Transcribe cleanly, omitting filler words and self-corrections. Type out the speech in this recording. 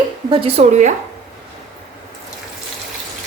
भजी सोडूया.